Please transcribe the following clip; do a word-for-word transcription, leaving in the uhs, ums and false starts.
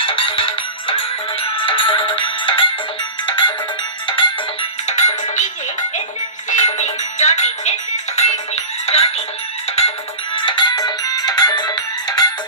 D J S M C Mix dot in S M C Mix dot in.